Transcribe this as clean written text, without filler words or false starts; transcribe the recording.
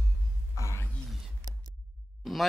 Ai.